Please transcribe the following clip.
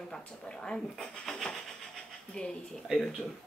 In faccia però, eh. Direi di sì. Hai ragione.